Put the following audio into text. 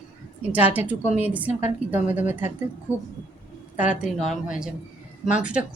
জালটা একটু কমিয়ে দিয়েছিলাম, কারণ কি দমে দমে থাকতে খুব তাড়াতাড়ি নরম হয়ে যাবে মাংসটা।